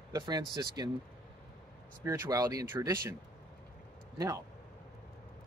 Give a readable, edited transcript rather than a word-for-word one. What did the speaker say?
the Franciscan spirituality and tradition. Now,